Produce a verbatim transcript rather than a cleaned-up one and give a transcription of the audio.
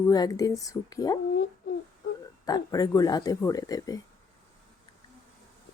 দু একদিন শুকিয়ে তারপরে গোলাতে ভরে দেবে।